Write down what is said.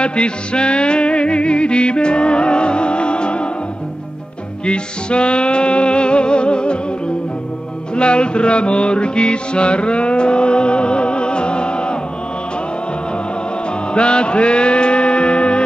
Ti sei di me, chissà l'altro amor chi sarà da te.